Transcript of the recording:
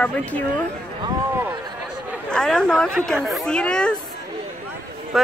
Barbecue. I don't know if you can see this, but